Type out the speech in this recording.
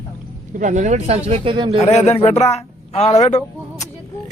ఇప్పుడు అందరినీ పెట్టి సంచి పెట్టేది ఏం లేదు. అరే దానికి పెట్టరా, ఆడ పెట్టు.